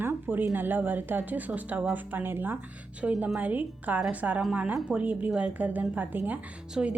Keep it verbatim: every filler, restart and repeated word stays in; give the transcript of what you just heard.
பொரி நல்லா வறுத்தாச்சு. So stove off பண்ணிடலாம். ஸோ இந்த மாதிரி காரசாரமான பொரி எப்படி வறுக்கிறதுன்னு பார்த்தீங்க. ஸோ இது.